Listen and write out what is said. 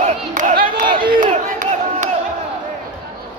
Dai, Boghi!